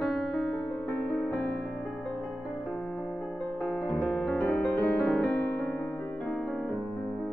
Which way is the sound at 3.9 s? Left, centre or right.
Centre.